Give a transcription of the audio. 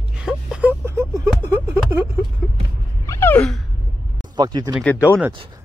Fuck, you didn't get donuts.